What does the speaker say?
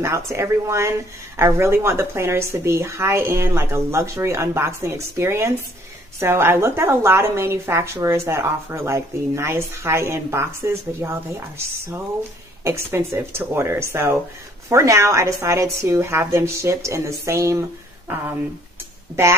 Out to everyone. I really want the planners to be high-end, like a luxury unboxing experience. So I looked at a lot of manufacturers that offer like the nice high-end boxes, but y'all, they are so expensive to order. So for now, I decided to have them shipped in the same bag.